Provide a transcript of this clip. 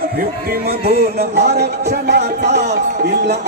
50 मधून आरक्षणाचा किल्ला.